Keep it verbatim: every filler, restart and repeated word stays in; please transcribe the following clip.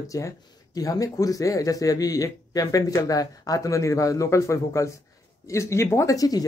बच्चे हैं कि हमें खुद से, जैसे अभी एक कैंपेन भी चल रहा है आत्मनिर्भर, local for vocals, इस ये बहुत अच्छी चीज़ है।